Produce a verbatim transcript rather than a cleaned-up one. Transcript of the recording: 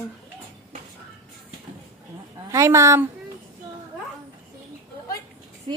Hi, Mom.